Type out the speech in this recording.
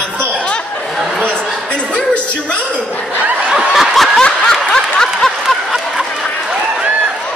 I thought was, and where is Jerome?